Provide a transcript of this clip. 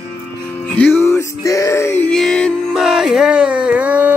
You stay in my head.